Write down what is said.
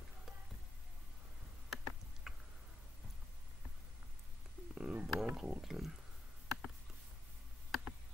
Блок.